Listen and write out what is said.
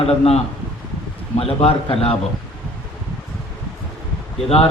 നടന്ന മലബാർ കലാപം.